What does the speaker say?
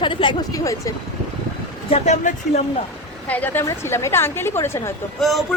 ছাদে flag hosting হয়েছে, যাতে আমরা ছিলাম না। হ্যাঁ, যাতে আমরা ছিলাম। এটা আঙ্কেলই করেছেন হয়তো। ওপরে।